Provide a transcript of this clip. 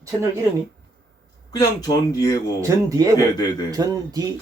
채널 이름이? 그냥 전 디에고. 전 디에고. 네네네. 전.